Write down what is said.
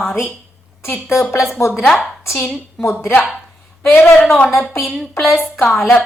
മാറി. ചിത്ത് പ്ലസ് മുദ്ര, ചിൻ മുദ്ര. വേറൊരെണ്ണമുണ്ട് പിൻ പ്ലസ് കാലം.